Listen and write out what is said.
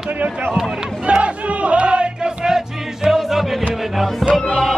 To dievča hovorí. Našu hajka svedčí, že ho zabili jelena.